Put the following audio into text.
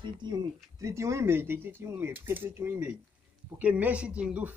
31, 31,5, tem 31,5. Por que 31,5? Porque meio centímetro do